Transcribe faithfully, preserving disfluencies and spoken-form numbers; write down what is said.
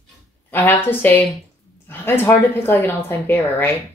I have to say, it's hard to pick like an all-time favorite, right?